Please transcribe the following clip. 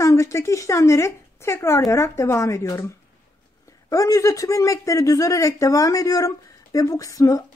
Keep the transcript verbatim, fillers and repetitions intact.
Başlangıçtaki işlemleri tekrarlayarak devam ediyorum. Ön yüze tüm ilmekleri düz örerek devam ediyorum ve bu kısmı.